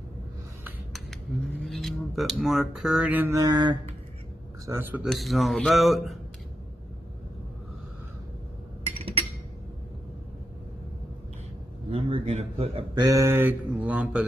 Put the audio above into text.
A little bit more curd in there, because that's what this is all about. And then we're going to put a big lump of